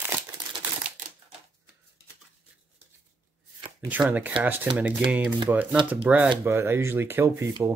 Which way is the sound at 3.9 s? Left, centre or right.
Centre.